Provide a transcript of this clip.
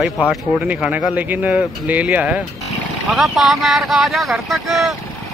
भाई fast food नहीं खाने का, लेकिन ले लिया है। मगर पा मार का आ जा घर तक।